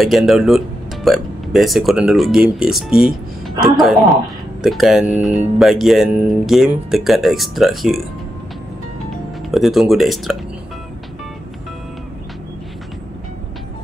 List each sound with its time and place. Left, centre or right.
0.0 s speech: centre
9.1 s speech: centre